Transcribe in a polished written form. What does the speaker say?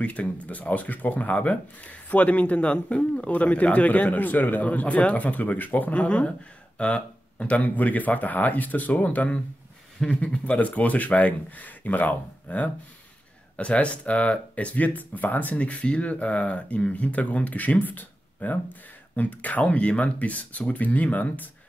Ich dann das ausgesprochen habe. Vor dem Intendanten oder mit dem Dirigenten? Oder Regisseur, oder einfach drüber gesprochen habe. Ja. Und dann wurde gefragt, aha, ist das so? Und dann war das große Schweigen im Raum. Ja. Das heißt, es wird wahnsinnig viel im Hintergrund geschimpft, ja, und kaum jemand, bis so gut wie niemand,